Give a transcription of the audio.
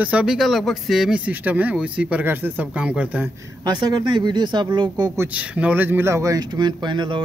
तो सभी का लगभग सेम ही सिस्टम है, उसी प्रकार से सब काम करता है। आशा करते हैं वीडियो से आप लोगों को कुछ नॉलेज मिला होगा इंस्ट्रूमेंट पैनल और।